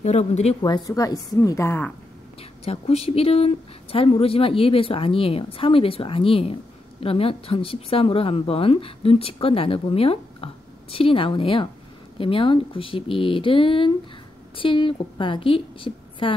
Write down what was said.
여러분들이 구할 수가 있습니다. 자, 91은 잘 모르지만 2의 배수 아니에요. 3의 배수 아니에요. 그러면 전 13으로 한번 눈치껏 나눠보면 7이 나오네요. 그러면 91은 7 곱하기 13.